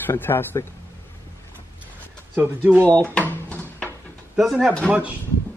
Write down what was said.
Fantastic. So the DoAll doesn't have much.